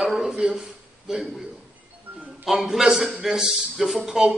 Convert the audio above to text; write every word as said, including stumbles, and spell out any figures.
Of if they will. Unpleasantness, difficulty.